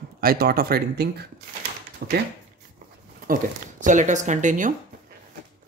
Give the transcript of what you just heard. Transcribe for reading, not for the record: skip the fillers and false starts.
I thought of writing think. Okay. So let us continue.